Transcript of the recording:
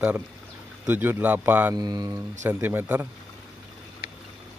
7-8 cm.